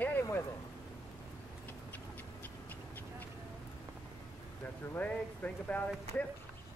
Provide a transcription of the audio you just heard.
Hit him with it. Set your legs, think about it, tip.